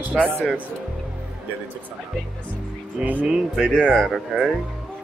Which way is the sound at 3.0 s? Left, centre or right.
Right.